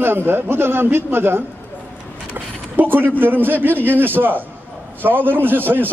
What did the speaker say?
Dönemde, bu dönem bitmeden bu kulüplerimize bir yeni saha, sahalarımızın sayısı.